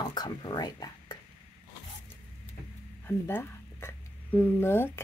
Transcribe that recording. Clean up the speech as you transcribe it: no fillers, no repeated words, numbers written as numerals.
I'll come right back. I'm back. Look.